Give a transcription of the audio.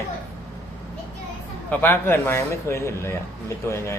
ป้าป้าเกิดมายังไม่เคยเห็นเลยอ่ะมันเป็นตัวยังไง